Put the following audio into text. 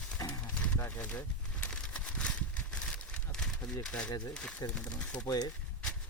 असं टाकायचं आहे, असं खाली एक टाकायचं आहे. शेतकरी मित्रांनो, सोपं आहे.